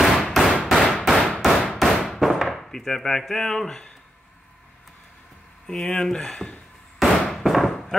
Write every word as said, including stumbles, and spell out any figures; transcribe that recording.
Beat that back down. And